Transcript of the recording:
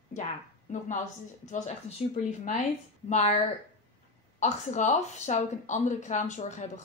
Ja, nogmaals, het was echt een super lieve meid. Maar achteraf zou ik een andere kraamzorg hebben.